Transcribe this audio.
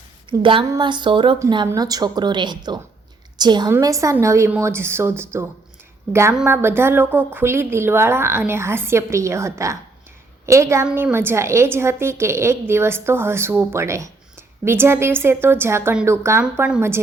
ગામમાં સૌરભ નામનો છોકરો રહેતો, જે હંમેશા નવી મોજ શોધતો. ગામમાં બધા લોકો ખુલ્લી દિલવાળા અને હાસ્યપ્રિય હતા. એ ગામની મજા એ જ હતી કે એક દિવસ તો હસવું પડે, બીજા દિવસે તો જાકંડું કામ પણ મજે.